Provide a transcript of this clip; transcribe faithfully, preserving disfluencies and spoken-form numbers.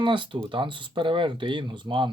У нас тут? Ансус перевернутий, Інгус, Ман.